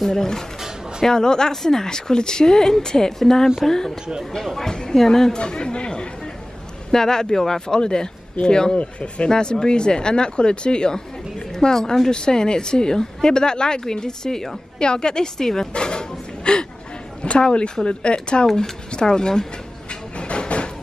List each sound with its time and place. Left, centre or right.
0.0 s speech: centre
5.4 s a woman's voice: left
9.3 s a woman's voice: centre
15.7 s a sound: left
17.2 s a woman's voice: left
19.9 s vehicle: left